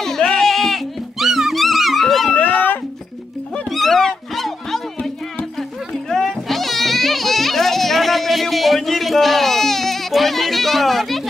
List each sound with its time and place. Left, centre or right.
0.0 s a sound: centre
1.2 s music: centre
2.3 s music: left
3.7 s cat: centre
6.0 s music: centre